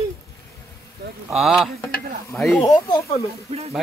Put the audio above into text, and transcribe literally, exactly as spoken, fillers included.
ଆ ଭାଇ।